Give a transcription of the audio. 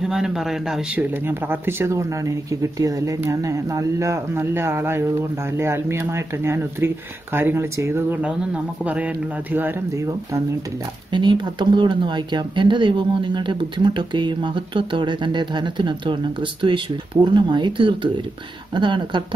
അഭിമാനം പറയേണ്ട ആവശ്യമില്ല. ഞാൻ പ്രാർത്ഥിച്ചത് കൊണ്ടാണ് എനിക്ക് കിട്ടിയതല്ലേ, ഞാൻ നല്ല നല്ല ആളായതുകൊണ്ടല്ലേ, ആത്മീയമായിട്ട് ഞാൻ ഒത്തിരി കാര്യങ്ങൾ ചെയ്തതുകൊണ്ട്, അതൊന്നും നമുക്ക് പറയാനുള്ള അധികാരം ദൈവം തന്നിട്ടില്ല. ഇനി 19 ഒന്ന് വായിക്കാം. എന്റെ ദൈവമോ നിങ്ങളുടെ ബുദ്ധിമുട്ടൊക്കെയും മഹത്വത്തോടെ തന്റെ ധനത്തിനൊത്തവണ്ണം ക്രിസ്തുയേശുവിൽ പൂർണ്ണമായി തീർത്തു തരും. അതാണ്.